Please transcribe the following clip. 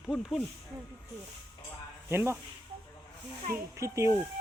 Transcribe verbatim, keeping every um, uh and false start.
พุ่นพุ่น เห็นบ่ พี่พี่ติว